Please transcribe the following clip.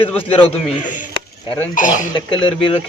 बसले राव तुम्ही. कारण कलर बिलर.